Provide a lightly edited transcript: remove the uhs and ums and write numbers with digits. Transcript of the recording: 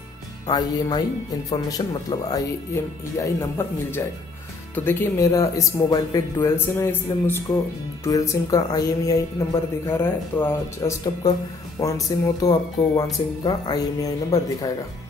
IMEI information मतलब IMEI number मिल जाएगा। तो देखिए मेरा इस मोबाइल पे डुअल सिम है, इसलिए मुझको डुअल सिम का IMEI number दिखा रहा है। तो जस्ट आपका वन सिम हो तो आपको वन सिम का IMEI number दिखाएगा।